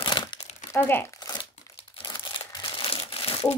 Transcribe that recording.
Okay.